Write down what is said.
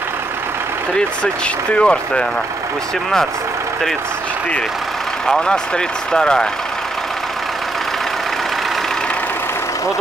34-я она, 18:34, а у нас 32-я. Вот.